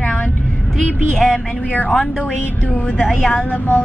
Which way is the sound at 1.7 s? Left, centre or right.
Left.